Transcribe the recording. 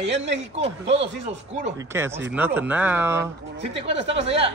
Allá en México todo se hizo oscuro. You can't see nothing now. ¿Sí te acuerdas? Estabas allá.